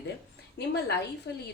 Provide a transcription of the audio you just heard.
ನಿಮ್ಮ ಲೈಫಲ್ಲಿ.